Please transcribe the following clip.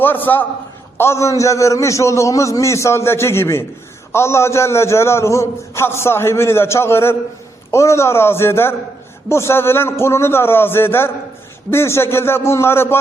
Varsa az önce vermiş olduğumuz misaldeki gibi Allah Celle Celaluhu hak sahibini de çağırır, onu da razı eder, bu sevilen kulunu da razı eder. Bir şekilde bunları